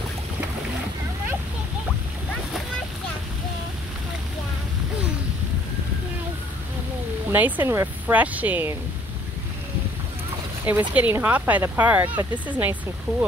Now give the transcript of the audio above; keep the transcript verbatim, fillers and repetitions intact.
Nice and refreshing. It was getting hot by the park, but this is nice and cool.